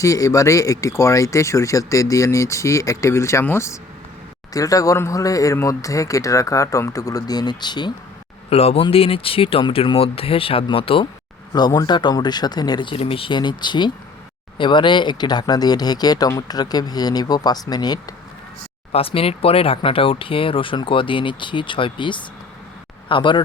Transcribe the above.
এবারে একটি কড়াইতে সরিষার তেল দিয়ে নিয়েছি 1 টেবিল চামচ। তেলটা গরম হলে এর মধ্যে কেটে রাখা টমেটোগুলো দিয়ে নিচ্ছি। লবণ দিয়ে নিচ্ছি টমেটোর মধ্যে স্বাদ মতো। লবণটা টমেটোর সাথে নেড়েচেড়ে মিশিয়ে নিচ্ছি। এবারে একটি ঢাকনা দিয়ে ঢেকে টমেটোটাকে ভেজে নিব 5 মিনিট। 5 মিনিট পরে ঢাকনাটা উঠিয়ে রসুন কোয়া দিয়ে নিচ্ছি 6 পিস। আবারও।